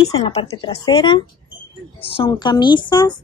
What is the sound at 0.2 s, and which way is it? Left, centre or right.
A woman's voice, centre.